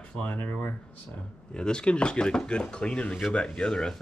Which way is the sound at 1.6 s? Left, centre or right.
Left.